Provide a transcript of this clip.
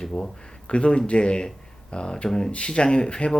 그래도 이제 좀 시장이 회복.